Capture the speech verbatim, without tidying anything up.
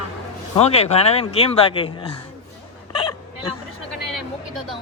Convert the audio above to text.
હું કે ભાનાબેન, કેમ બાકી? પેલા કૃષ્ણ કનૈયાને મૂકી દો તો.